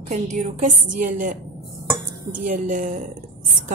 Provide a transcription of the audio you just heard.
كنديروا كاس ديال السكر.